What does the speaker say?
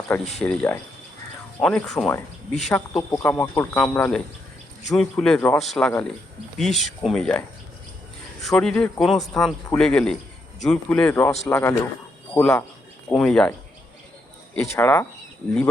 তাড়াতাড়ি সেরে যায়। অনেক সময় বিষাক্ত পোকামাকড় কামড়ালে জুঁই ফুলের রস লাগালে বিষ কমে যায়। শরীরের কোনো স্থান ফুলে গেলে জুঁই ফুলের রস লাগালেও ফোলা কমে যায়। এছাড়া লিভার।